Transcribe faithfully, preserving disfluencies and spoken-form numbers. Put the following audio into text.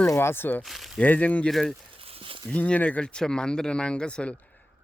와서 예정지를 이 년에 걸쳐 만들어 놓은 것을.